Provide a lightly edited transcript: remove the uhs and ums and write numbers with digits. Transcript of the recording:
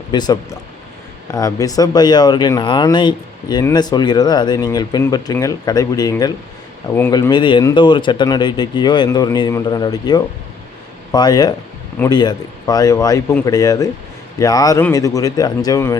Bishop தான். Bishop ஐயா அவர்களின் ஆணை என்ன சொல்கிறதோ அதை நீங்கள் பின்பற்றுங்கள், கடைபிடியுங்கள். உங்கள் மீது எந்த ஒரு சட்ட நடவடிக்கையோ எந்த ஒரு நீதிமன்ற நடவடிக்கையோ பாய முடியாது, பாய வாய்ப்பும் கிடையாது. யாரும் இது குறித்து அஞ்சவும்.